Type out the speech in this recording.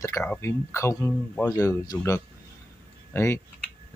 Tất cả các phím không bao giờ dùng được. Đấy.